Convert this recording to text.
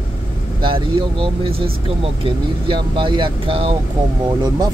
Darío Gómez es como que Mil Yambay acá, o como los más